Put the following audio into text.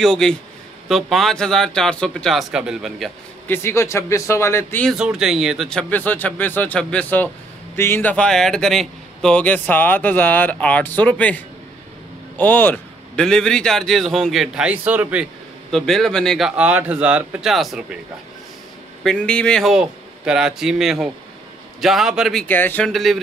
हो गई तो 5450 का बिल बन गया। किसी को 2600 वाले 3 सूट चाहिए तो 2600 2600 2600 3 दफ़ा ऐड करें तो हो गए 7800 रुपये और डिलीवरी चार्जेस होंगे 250 रुपये, तो बिल बनेगा 8050 रुपये का। पिंडी में हो, कराची में हो, जहाँ पर भी cash on delivery.